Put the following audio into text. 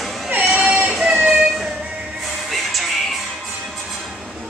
Leave it to me.